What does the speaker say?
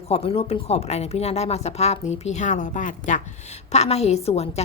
ขอบไม่รู้เป็นขอบอะไรนะพี่นาได้มาสภาพนี้พี่500 บาทจ้ะพระมเหสวนจ้ะ